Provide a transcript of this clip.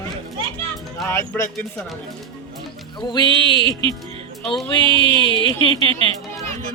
ಆಯ್ತು ಬಿಡ, ತಿನ್ಸ ನಾನು. ಅವ್ವಿ ಅವ್ವಿ.